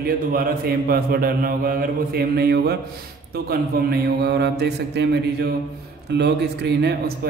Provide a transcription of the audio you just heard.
लिए दोबारा same password डालना होगा। अगर वो सेम नहीं होगा तो कंफर्म नहीं होगा। और आप देख सकते हैं मेरी जो लॉक स्क्रीन है उस पर।